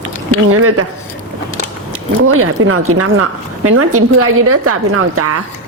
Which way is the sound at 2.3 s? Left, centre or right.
Right.